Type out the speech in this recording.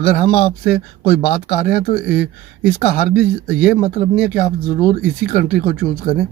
अगर हम आपसे कोई बात कर रहे हैं तो इसका हरगिज़ ये मतलब नहीं है कि आप ज़रूर इसी कंट्री को चूज़ करें।